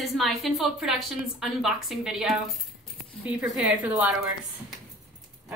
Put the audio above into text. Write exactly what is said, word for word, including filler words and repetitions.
This is my Finfolk Productions unboxing video. Be prepared for the waterworks.